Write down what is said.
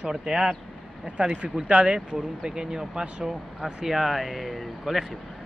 Sortear estas dificultades por un pequeño paso hacia el colegio.